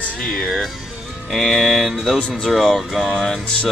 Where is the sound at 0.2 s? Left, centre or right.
Centre.